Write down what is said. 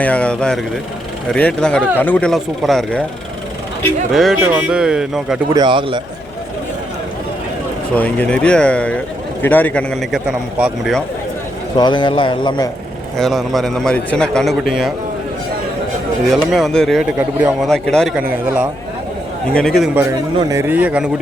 தான் இருக்குது. ரேட்டு தான் கண்ணுக்குட்டியெல்லாம் சூப்பராக இருக்குது. ரேட்டு வந்து இன்னும் கட்டுப்படி ஆகலை. ஸோ இங்கே நிறைய கிடாரி கண்ணுகள் நிற்கிறத நம்ம பார்க்க முடியும். ஸோ அதுங்கெல்லாம் எல்லாமே இதெல்லாம் இந்த மாதிரி சின்ன கண்ணுக்குட்டிங்க. இது எல்லாமே வந்து ரேட்டு கட்டுப்படி ஆகும் தான். கிடாரி கண்ணுங்க இதெல்லாம். இங்கே நிற்கிதுங்க பாருங்க, இன்னும் நிறைய கண்ணுக்குட்டி.